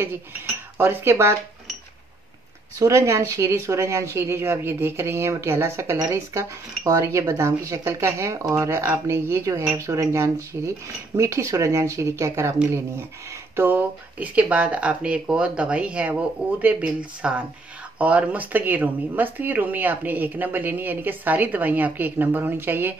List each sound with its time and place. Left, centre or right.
0.7 s speech: right
2.8 s speech: right
13.6 s speech: right